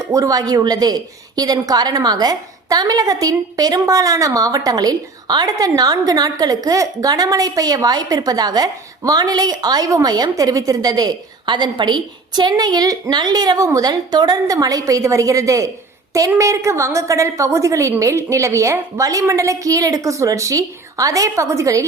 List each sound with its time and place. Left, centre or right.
0.0 s a woman's voice: right